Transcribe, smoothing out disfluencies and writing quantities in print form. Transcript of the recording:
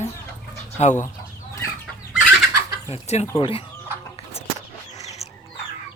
ఆగో వచ్చింది కోడి.